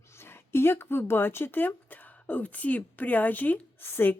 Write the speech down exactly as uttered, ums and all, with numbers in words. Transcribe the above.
І як ви бачите, в цій пряжі.